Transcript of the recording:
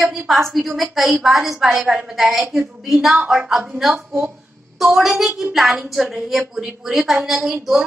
अपनी पास वीडियो में कई बार इस बारे में बताया है कि रुबीना और अभिनव को तोड़ने की प्लानिंग चल रही है पूरी पूरी, कहीं ना कहीं दोनों।